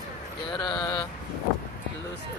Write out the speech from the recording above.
Yara, lose.